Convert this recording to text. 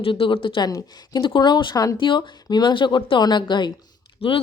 যুদ্ধ করতে চাননি, কিন্তু কোনোরকম শান্তি ও মীমাংসা করতে অনাগ্রহী।